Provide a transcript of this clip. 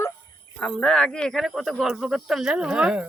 আমরা আগে এখানে কত গল্প করতাম জানো মা?